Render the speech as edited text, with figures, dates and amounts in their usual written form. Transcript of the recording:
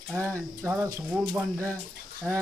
हैं, साढ़ा स्कूल बंद ऐ, हैं।